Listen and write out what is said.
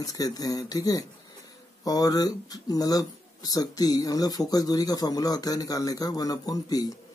कहते हैं, ठीक है। और मतलब शक्ति मतलब फोकस दूरी का फार्मूला होता है निकालने का 1/p।